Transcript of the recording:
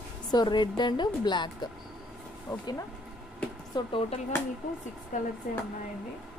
So red and black, ఓకేనా? So టోటల్గా మీకు 6 కలర్సే ఉన్నాయండి.